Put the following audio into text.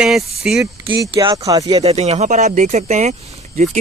Seat की क्या खासियत है। तो यहाँ पर आप देख सकते हैं जिसकी।